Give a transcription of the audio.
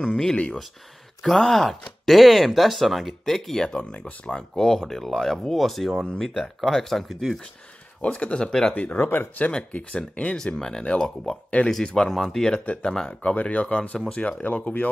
Milius. God damn, tässä on ainakin tekijät on niinku sellainen kohdillaan ja vuosi on mitä, 81. Olisiko tässä peräti Robert Zemeckiksen ensimmäinen elokuva? Eli siis varmaan tiedätte tämä kaveri, joka on semmosia elokuvia.